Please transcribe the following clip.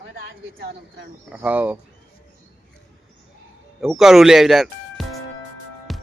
હવે તો આજ વેચાવાનો ઉતરાણ. હા, શું કરું લે વિરાટ?